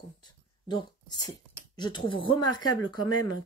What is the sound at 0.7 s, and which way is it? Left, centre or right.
Speech, centre.